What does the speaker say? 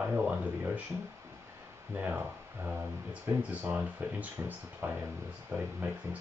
Under the Ocean. Now, it's been designed for instruments to play and they make things.